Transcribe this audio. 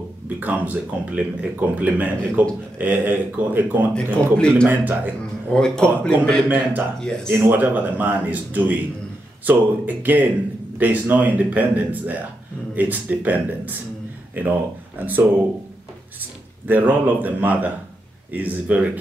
Becomes a complementer, or a complementer, yes, in whatever the man is doing. So again, there is no independence there. It's dependence, you know. And so the role of the mother is very